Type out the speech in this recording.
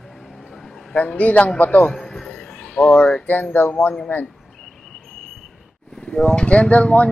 Kandilang Bato or Candle Monument. Yung Candle Monument.